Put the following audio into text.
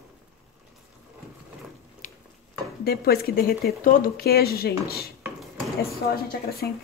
Depois que derreter todo o queijo, gente, é só a gente acrescentar.